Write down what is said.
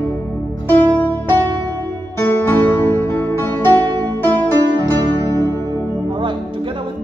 All right, together with